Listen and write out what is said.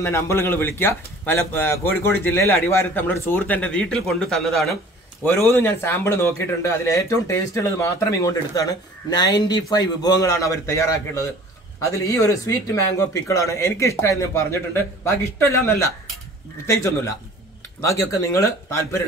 Number നിങ്ങൾ വിളിക്കുക. കോഴിക്കോട് ജില്ലയിലെ അടിവാരത്ത് നമ്മളൊരു സുഹൃത്തിന്റെ വീട്ടിൽ കൊണ്ടു തന്നതാണ്. ഓരോന്നും ഞാൻ സാമ്പിൾ നോക്കിയിട്ടുണ്ട്. അതിൽ ഏറ്റവും ടേസ്റ്റ് ഉള്ളത് മാത്രം ഇങ്ങോട്ട് എടുത്താണ്. 95 വിഭവങ്ങളാണ് അവർ തയ്യാറാക്കിയിട്ടുള്ളത്. അതിൽ ഈ ഒരു സ്വീറ്റ് മാംഗോ പിക്കിളാണ് എനിക്ക് ഇഷ്ടമായെന്ന് ഞാൻ പറഞ്ഞിട്ടുണ്ട്. ബാക്കി ഇഷ്ടമല്ല എന്നല്ല, പ്രത്യേകിച്ചൊന്നുമില്ല. ബാക്കിയൊക്കെ നിങ്ങൾ താല്പര്യം.